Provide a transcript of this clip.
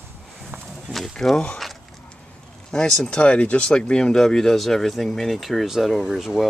There you go. Nice and tidy, just like BMW does everything. Mini carries that over as well.